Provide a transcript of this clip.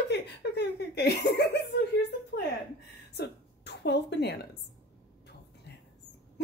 Okay. So here's the plan. So 12 bananas. 12 bananas.